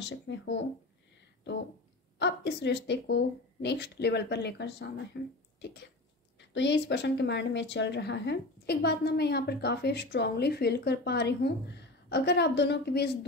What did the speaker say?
में हो तो अब इस रिश्ते को नेक्स्ट लेवल पर लेकर जाना है, ठीक है। तो ये इस पर्सन के माइंड में चल रहा है। एक बात ना मैं यहाँ पर काफ़ी स्ट्रांगली फील कर पा रही हूँ, अगर आप दोनों के बीच।